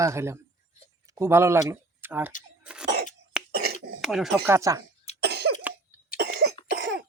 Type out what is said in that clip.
খেলাম, খুব ভালো লাগলো। আর ওইটা সব কাঁচা।